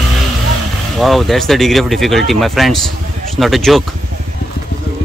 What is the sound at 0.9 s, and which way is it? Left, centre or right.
A man's voice, centre.